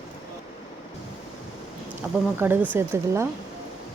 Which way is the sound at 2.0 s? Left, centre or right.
Centre.